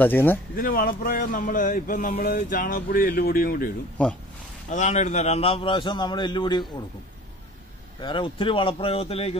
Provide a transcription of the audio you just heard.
ചെയ്യുന്നത്? ഇതിന് വളപ്രയോഗം ഇപ്പം നമ്മൾ ചാണകപ്പൊടി എല്ലുപൊടിയും കൂടി ഇടും. അതാണ് ഇടുന്നത്. രണ്ടാം പ്രാവശ്യം നമ്മൾ എല്ലുപൊടി കൊടുക്കും. വേറെ ഒത്തിരി വളപ്രയോഗത്തിലേക്ക്.